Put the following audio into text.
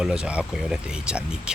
벌어져 갖고 요래 돼 있지 않니까.